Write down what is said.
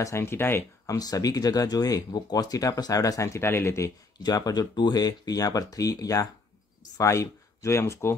Sine theta है, हम सभी की जगह जो है वो cos theta plus iota sine theta ले लेते हैं। जो यहाँ पर जो 2 है, फिर यहाँ पर 3 या 5 जो है हम उसको।